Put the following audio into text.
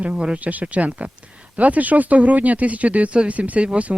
Григоровича Шевченка. 26 грудня 1988